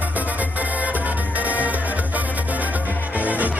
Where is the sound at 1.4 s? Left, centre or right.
Right.